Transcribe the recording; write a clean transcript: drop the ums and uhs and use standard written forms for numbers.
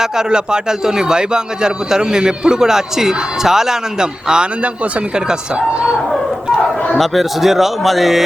కళాకారుల పాటలతోని వైభవంగా జరుపుతారు. మేము ఎప్పుడు కూడా వచ్చి చాలా ఆనందం, ఆ ఆనందం కోసం ఇక్కడికి వస్తాం. నా పేరు సుధీర్ రావు, మాది.